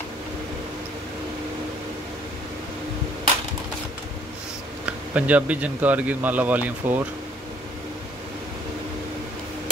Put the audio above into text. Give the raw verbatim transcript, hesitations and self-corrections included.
Punjabi Jankar Geet Mala Volume four.